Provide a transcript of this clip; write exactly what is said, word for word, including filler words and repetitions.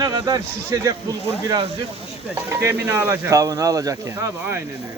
Kadar şişecek bulgur birazcık. Demini alacak. Tavuğunu alacak yani. Tabii aynen öyle.